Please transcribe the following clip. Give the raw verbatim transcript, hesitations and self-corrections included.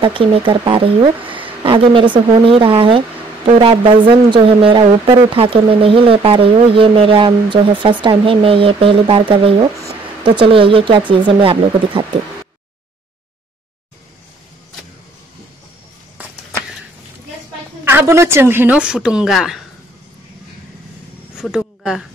तक ही मैं कर पा रही हूँ, आगे मेरे से हो नहीं रहा है। पूरा वजन जो है मेरा ऊपर उठा के मैं नहीं ले पा रही हूँ। ये मेरा जो है फर्स्ट टाइम है, मैं ये पहली बार कर रही हूँ। तो चलिए ये क्या चीज़ है मैं आप लोगों को दिखाती हूँ। Abono chwng hino futunga. Futunga.